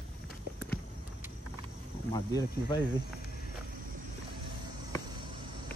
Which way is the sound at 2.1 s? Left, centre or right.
Centre.